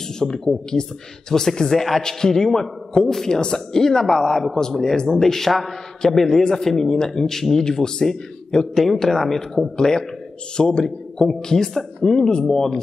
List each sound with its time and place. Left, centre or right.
0.2 s a man's voice: centre